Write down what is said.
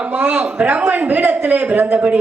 பிரம்மன் பீடத்திலே பிறந்தபடி.